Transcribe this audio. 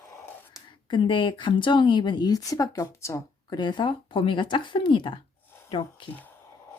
근데 감정이입은 일치밖에 없죠. 그래서 범위가 작습니다. 이렇게.